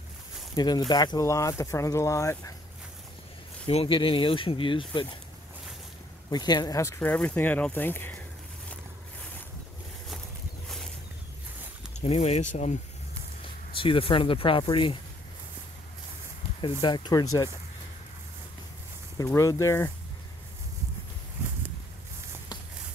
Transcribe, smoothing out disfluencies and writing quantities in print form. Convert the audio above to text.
Either in the back of the lot, the front of the lot. You won't get any ocean views, but we can't ask for everything, I don't think. Anyways, see the front of the property. Headed back towards the road there.